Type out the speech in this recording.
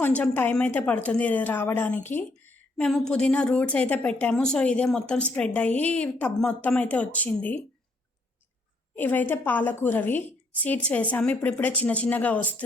కొంచెం టైం అయితే పడుతుంది ఇది రావడానికి. మేము పుదీనా రూట్స్ అయితే పెట్టాము. సో ఇదే మొత్తం స్ప్రెడ్ అయ్యి టబ్ మొత్తం అయితే వచ్చింది. ఇవైతే పాలకూరవి సీడ్స్ వేసాము. ఇప్పుడిప్పుడే చిన్న చిన్నగా వస్తుంది.